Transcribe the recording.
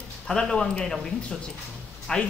다 달라고 한 게 아니라 우리 힌트 줬지. ID.